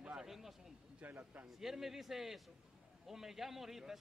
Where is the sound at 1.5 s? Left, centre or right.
Centre.